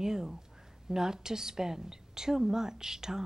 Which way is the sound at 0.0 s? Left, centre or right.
Centre.